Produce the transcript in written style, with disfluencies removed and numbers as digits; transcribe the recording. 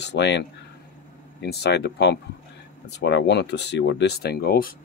Laying inside the pump. That's what I wanted to see, where this thing goes.